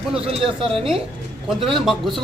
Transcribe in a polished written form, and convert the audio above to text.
డబ్బులు వసూలు చేస్తారని కొంతమంది.